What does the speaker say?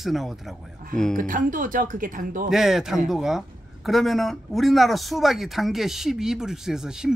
나오더라고요. 그 당도죠. 그게 당도. 네, 당도가. 그러면은 우리나라 수박이 단계 12브릭스에서